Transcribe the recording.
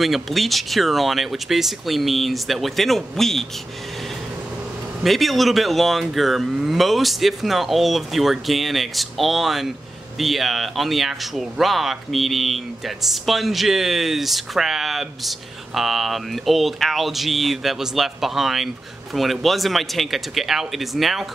Doing a bleach cure on it, which basically means that within a week, maybe a little bit longer, most if not all of the organics on the actual rock, meaning dead sponges, crabs, old algae that was left behind from when it was in my tank. I took it out. It is now